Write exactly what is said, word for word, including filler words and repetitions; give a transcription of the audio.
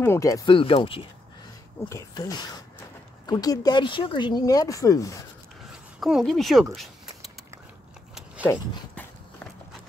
You want that food, don't you? You want that food. Go give Daddy sugars and you can have the food. Come on, give me sugars. Thank you.